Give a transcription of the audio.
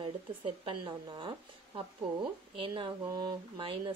எடுத்து செட் பண்ணோம்னா அப்போது என்னாகும்? மைனஸ்.